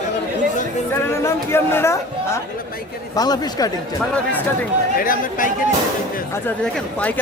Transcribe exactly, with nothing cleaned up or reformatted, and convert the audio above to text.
চ্যানেলের নাম কি আপনারা? Bangla fish cutting. Bangla fish cutting. এটা আমার পাইকারি। আচ্ছা, দেখেন পাইকারি।